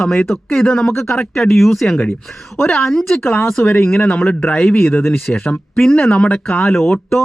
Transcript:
സമയത്തൊക്കെ ഇത് നമുക്ക് കറക്റ്റായിട്ട് യൂസ് ചെയ്യാൻ കഴിയും. ഒരു 5 ക്ലാസ് വരെ ഇങ്ങനെ നമ്മൾ ഡ്രൈവ് ചെയ്തതിന് ശേഷം പിന്നെ നമ്മുടെ കാൽ.